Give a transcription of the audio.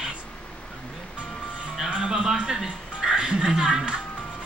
Kaya ka nababasted eh.